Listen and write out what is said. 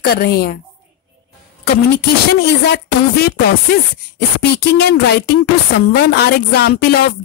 कर रहे हैं। Communication is a two-way process. Speaking and writing to someone are example of.